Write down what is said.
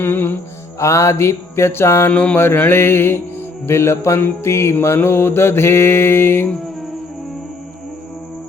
आदीप्य चानुमरणे विलपन्ती मनोदधे।